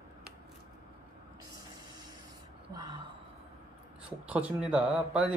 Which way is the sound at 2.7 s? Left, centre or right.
Centre.